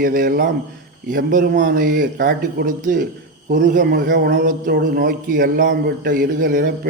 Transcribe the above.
எதையெல்லாம் எம்பெருமானையே காட்டி கொடுத்து குறுக மிக உணர்வத்தோடு நோக்கி எல்லாம் விட்ட இருகல் இறப்ப.